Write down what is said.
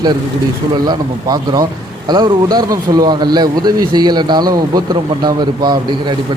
இருக்கக்கூடிய சூழல்லாம் நம்ம பார்க்குறோம். அதாவது ஒரு உதாரணம் சொல்லுவாங்கல்ல, உதவி செய்யலைனாலும் உபத்திரம் பண்ணாமல் இருப்பா அப்படிங்கிற அடிப்படை.